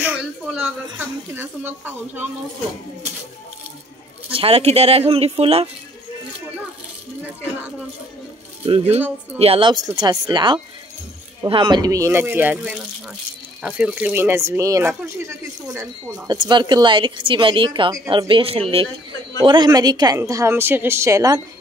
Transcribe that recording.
الفولار صحاب مكناس وما لقاوهمش، هما وصلوا. شحال راكي دايرة لهم les foulards؟ Les foulards بلاتي أنا عاد غنشوف. يلا وصلتها السلعة وها هما اللوينات ديالها، ها فيهم تلوينه زوينة. كلشي جا كيسول على الفولار. تبارك الله عليك أختي مليكة، ربي يخليك. وراه مليكة عندها ماشي غير الشيلان.